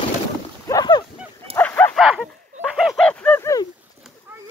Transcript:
I hit the thing.